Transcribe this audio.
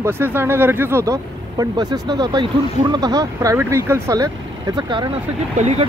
Buses जाणं गरजेचं होतं, पण बसेस न जाता इथून पूर्णतः प्रायव्हेट व्हेकल्स आलेत. याचं कारण असं की पलीकडे.